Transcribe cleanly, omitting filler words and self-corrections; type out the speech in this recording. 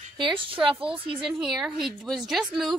Here's Truffles. He's in here. He was just moved.